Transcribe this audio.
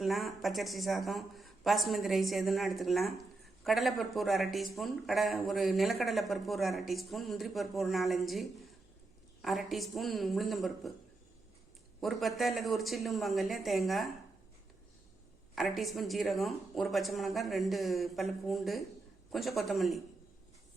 பச்சரிசி சாதம், பாஸ்மதி ரைஸ் எதுனா எடுத்துக்கலாம். கடலைப்பருப்பு ஒரு அரை டீஸ்பூன், ஒரு நிலக்கடலை பருப்பு ஒரு அரை டீஸ்பூன், முந்திரி பருப்பு ஒரு 4-5, அரை டீஸ்பூன் உளுந்தம்பருப்பு, ஒரு பத்தை அல்லது ஒரு சில்லும்பாங்கல்ல தேங்காய், அரை டீஸ்பூன் ஜீரகம், ஒரு பச்சை மிளகாய், 2 பல்லு பூண்டு, கொஞ்சம் கொத்தமல்லி.